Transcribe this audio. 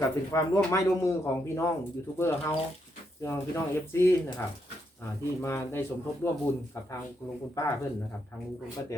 ก็เป็นความร่วมไม้ร่วมมือของพี่น้องยูทูบเบอร์เฮาพี่น้อง FC นะครับ ที่มาได้สมทบร่วมบุญกับทางคุณลุงคุณป้าเพื่อนนะครับ ทางลุงคุณป้าแต